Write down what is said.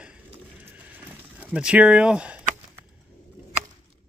Material.